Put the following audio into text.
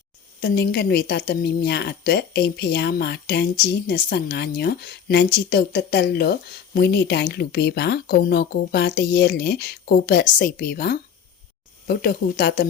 တနင်္ဂနွေသားသမီးများအတွက်အိမ်ဖျားမှာဒန်းကြီး25ညွန့်နန်းကြီးတုတ်တသက်လွတ်မွေးနေ့တိုင်းလှူပေးပါ။ဂုံတော်၉ပါးတရက်လင်ကိုးဘက်စိတ်ပေးပါ။ဗုဒ္ဓဟူသားသ